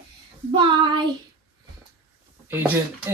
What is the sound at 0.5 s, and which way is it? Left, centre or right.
Child singing, centre.